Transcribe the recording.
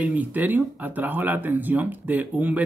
El misterio atrajo la atención de un